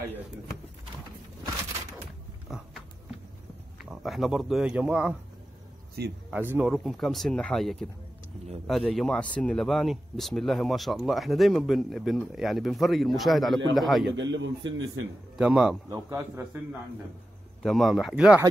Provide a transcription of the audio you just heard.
حية. إحنا برضو يا جماعة سيب. عايزين نوريكم كام سنة حيه كده. هذا يا جماعة السن لباني، بسم الله ما شاء الله. إحنا دايما يعني بنفرج المشاهد على كل حاجة. نقلبهم سن سن. تمام. لو كاسره سن عندنا. تمام. لا.